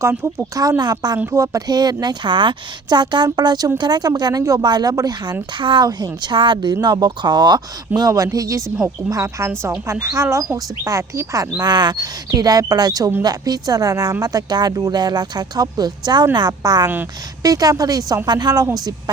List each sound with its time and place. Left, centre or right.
0.0 s speech: right
0.8 s speech: right
1.3 s speech: right
6.8 s speech: right